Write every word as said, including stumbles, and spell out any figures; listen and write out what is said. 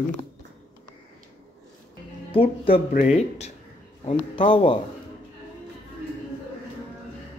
Put the bread on tawa.